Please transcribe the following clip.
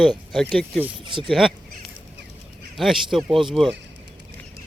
Erkek gibi sıkı. Heh. Ha işte poz bu.